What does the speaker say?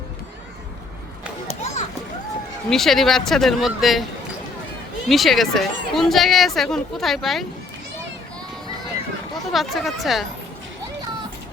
মিশারি বাচ্চাদের মধ্যে মিশে গেছে। কোন জায়গায় আছে এখন, কোথায় পাই? কত বাচ্চা কাচ্চা।